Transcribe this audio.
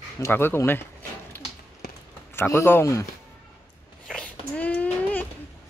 Quả cuối cùng đây. Quả cuối cùng.